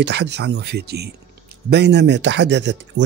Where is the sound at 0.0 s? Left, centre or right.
Right.